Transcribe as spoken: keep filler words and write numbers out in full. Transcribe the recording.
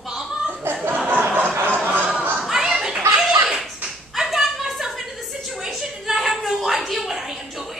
Obama? I am an idiot! I've gotten myself into the situation and I have no idea what I am doing.